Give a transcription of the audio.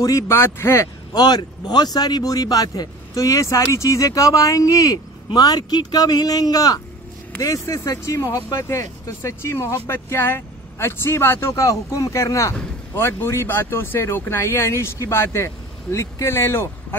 बुरी बात है और बहुत सारी बुरी बात है। तो ये सारी चीजें कब आएंगी? मार्केट कब हिलेगा? देश से सच्ची मोहब्बत है तो सच्ची मोहब्बत क्या है? अच्छी बातों का हुक्म करना और बुरी बातों से रोकना। ये अनीश की बात है, लिख के ले लो।